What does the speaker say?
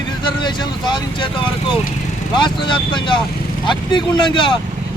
రిజర్వేషన్లు సాధించేంత వరకు రాష్ట్ర వ్యాప్తంగా అగ్నిగుండంగా.